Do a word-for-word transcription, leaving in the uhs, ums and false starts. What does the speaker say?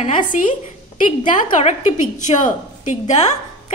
See, tick the correct picture. Tick the